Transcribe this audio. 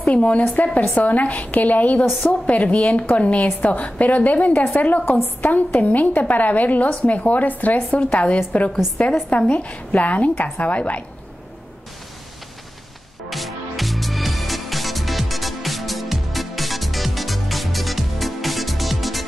Testimonios de personas que le ha ido súper bien con esto, pero deben de hacerlo constantemente para ver los mejores resultados y espero que ustedes también lo hagan en casa. Bye bye.